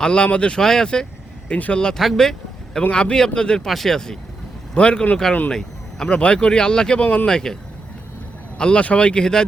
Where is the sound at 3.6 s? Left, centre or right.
Centre; by 5.1 s left.